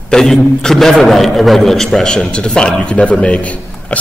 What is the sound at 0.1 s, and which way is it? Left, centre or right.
A man's voice, centre.